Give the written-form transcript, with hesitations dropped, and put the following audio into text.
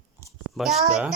Başka?